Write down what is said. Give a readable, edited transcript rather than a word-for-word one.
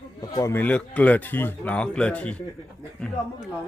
ပကိးမံၤလၢကျၢၤထံနီၤ, ကျၢၤထံ.